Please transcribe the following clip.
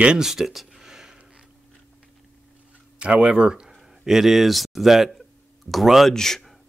Against it. However, it is that grudge